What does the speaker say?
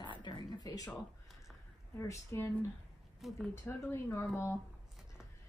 That during a facial. Her skin will be totally normal.